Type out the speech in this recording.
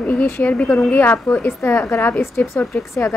ये शेयर भी करूँगी आपको इस तरह, अगर आप इस टिप्स और ट्रिक्स से अगर।